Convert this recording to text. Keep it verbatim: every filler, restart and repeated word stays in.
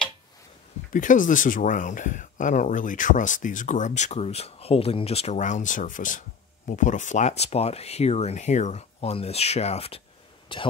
Because this is round, I don't really trust these grub screws holding just a round surface. We'll put a flat spot here and here on this shaft to help.